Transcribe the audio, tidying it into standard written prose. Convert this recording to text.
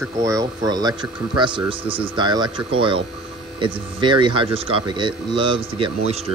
Oil for electric compressors. This is dielectric oil. It's very hygroscopic. It loves to get moisture.